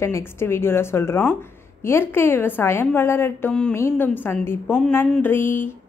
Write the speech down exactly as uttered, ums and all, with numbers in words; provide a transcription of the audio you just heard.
Next வீடியோவில் சொல்கிறோம். இயற்கை விவசாயம் வளரட்டும். மீண்டும் சந்திப்போம். நன்றி.